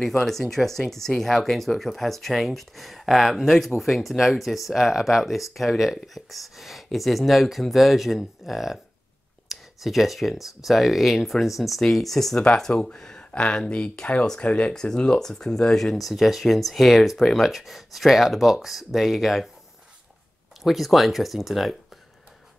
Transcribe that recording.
Do find it's interesting to see how Games Workshop has changed. Notable thing to notice about this codex is there's no conversion suggestions. So in, for instance, the Sisters of Battle and the Chaos Codex, there's lots of conversion suggestions. Here it's pretty much straight out the box. There you go. Which is quite interesting to note.